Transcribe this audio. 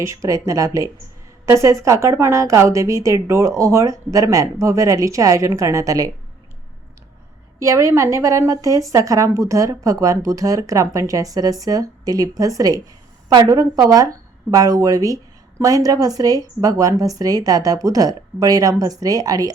प्रयत्न लाभले. तसेच काकडपाणा गावदेवी ते डोळ ओहळ दरम्यान भव्य रॅलीचे आयोजन करण्यात आले. यावेळी मान्यवरांमध्ये सखाराम बुधर, भगवान बुधर, ग्रामपंचायत सदस्य दिलीप भसरे, पांडुरंग पवार, बाळू वळवी, महेंद्र भसरे, भगवान भसरे, दादा बुधर, बळीराम भसरे आणि